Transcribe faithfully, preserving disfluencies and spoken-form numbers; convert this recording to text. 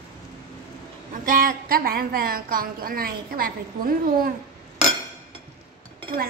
Ok, các bạn và còn chỗ này các bạn phải quấn luôn. Các bạn.